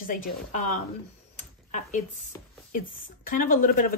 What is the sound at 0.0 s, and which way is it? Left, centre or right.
Speech, left.